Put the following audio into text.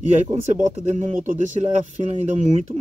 E aí quando você bota dentro de um motor desse, ele afina ainda muito.